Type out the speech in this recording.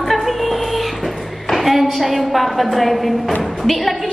Kami! And siya yung papadriving ko. Di lagi.